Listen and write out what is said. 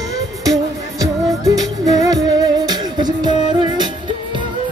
감동적인 노래 오직 너를.